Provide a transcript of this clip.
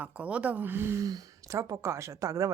Колода це покаже. Так, давай.